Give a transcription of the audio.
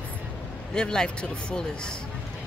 Live life to the fullest.